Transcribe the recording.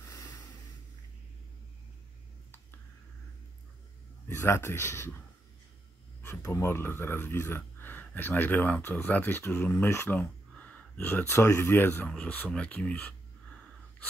I za tych się pomodlę, teraz widzę, jak nagrywam to, za tych, którzy myślą, że coś wiedzą, że są jakimiś